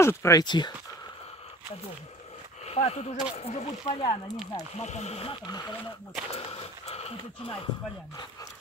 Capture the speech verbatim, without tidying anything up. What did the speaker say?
Может пройти? Па, тут уже, уже будет поляна, не знаю, с маком без маков, но поляна вот. Тут начинается поляна.